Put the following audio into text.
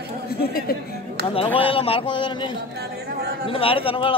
ನಾನು ದನಗಳೆಲ್ಲ ಮಾರ್ಕೊಂಡಿದ್ದೇನೆ. ನಿನ್ನ ಬ್ಯಾರೆ ದನಗಳ.